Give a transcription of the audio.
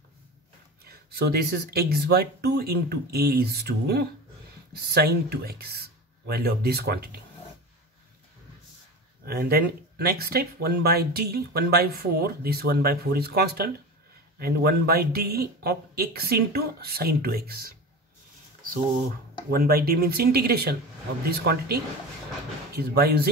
So this is x by 2 into a is to sine 2x, value of this quantity. And then next step, 1 by d, 1 by 4, this 1 by 4 is constant, and 1 by d of x into sine 2x. So 1 by d means integration of this quantity is by using